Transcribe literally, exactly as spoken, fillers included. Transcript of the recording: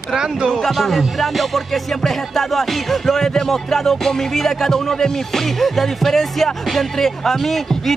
Entrando. Nunca vas entrando porque siempre he estado aquí. Lo he demostrado con mi vida, cada uno de mis free. La diferencia de entre a mí y